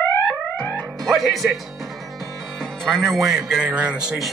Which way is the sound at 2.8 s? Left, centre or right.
Centre.